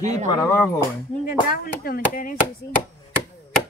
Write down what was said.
Aquí para abajo. Intentaba, Julito, meter eso, sí.